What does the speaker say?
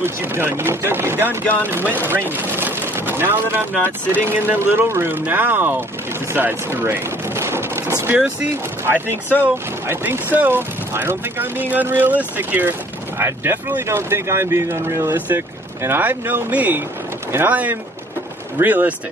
What you've done. You've done gone and went raining. Now that I'm not sitting in the little room, now it decides to rain. Conspiracy? I think so. I think so. I don't think I'm being unrealistic here. I definitely don't think I'm being unrealistic. And I know me, and I am realistic.